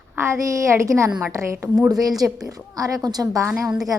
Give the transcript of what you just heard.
అది అడిగిన అనమాట రేటు 3000 చెప్పిర్రు. అరే కొంచెం బాగానే ఉంది కదా.